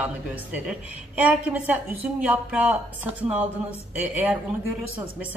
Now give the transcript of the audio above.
Gösterir. Eğer ki mesela üzüm yaprağı satın aldınız, eğer onu görüyorsanız mesela.